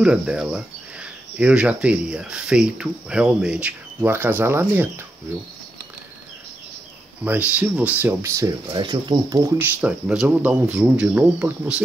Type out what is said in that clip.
Dela, eu já teria feito realmente o acasalamento, viu? Mas se você observar, é que eu estou um pouco distante, mas eu vou dar um zoom de novo para que você